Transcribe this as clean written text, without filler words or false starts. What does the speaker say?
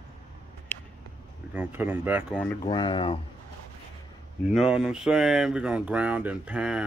We're gonna put them back on the ground. You know what I'm saying? We're gonna ground and pound.